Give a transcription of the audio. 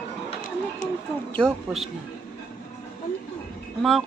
Ano tong Chocos mo. Ano to? Mga.